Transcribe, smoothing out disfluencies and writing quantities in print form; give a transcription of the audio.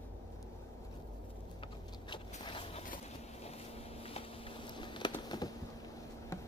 (no speech)